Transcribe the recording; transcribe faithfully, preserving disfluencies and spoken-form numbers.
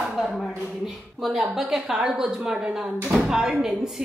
ಸಾಂಬಾರು ಮಾಡಿದ್ದೀನಿ. ಮೊನ್ನೆ ಹಬ್ಬಕ್ಕೆ ಕಾಳು ಗೊಜ್ಜು ಮಾಡೋಣ ಅಂದ್ಬಿಟ್ಟು ಕಾಳು ನೆನೆಸಿ.